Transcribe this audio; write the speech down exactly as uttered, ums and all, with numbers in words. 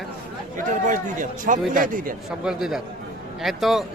এটার বয়স দুই দাঁত, সবগুলো দুই দাঁত। সবগুলো দুই দাঁত। এত।